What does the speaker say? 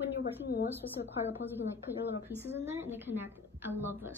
When you're working one specific part of the puzzle, you can like put your little pieces in there and they connect. I love this.